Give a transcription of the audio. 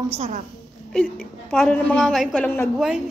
Ang sarap. Eh, para na mga ngayon ka lang nag-wine.